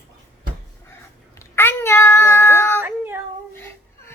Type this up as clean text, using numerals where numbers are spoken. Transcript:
안녕. 안녕.